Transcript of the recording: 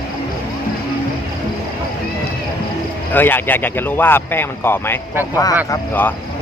เอออยากจะรู้ว่าแป้งมันกรอบไหม แป้งกรอบมากครับ เหรอ?